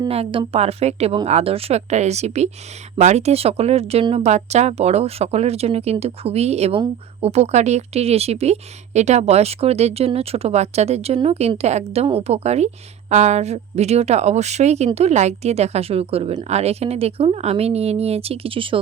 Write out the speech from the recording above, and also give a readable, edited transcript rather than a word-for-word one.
একদম পারফেক্ট এবং আদর্শ একটা রেসিপি। বাড়িতে সকলের জন্য, বাচ্চা বড় সকলের জন্য কিন্তু খুবই এবং উপকারী একটি রেসিপি। এটা বয়স্কদের জন্য, ছোট বাচ্চাদের জন্য কিন্তু একদম উপকারী। আর ভিডিওটা অবশ্যই কিন্তু লাইক দিয়ে দেখা শুরু করবেন। আর এখানে দেখুন আমি নিয়ে নিয়েছি কিছু।